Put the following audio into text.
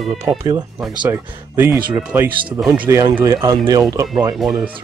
Popular. Like I say, these replaced the 100E Anglia and the old upright 103.